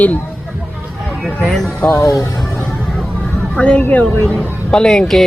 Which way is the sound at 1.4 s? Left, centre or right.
Centre.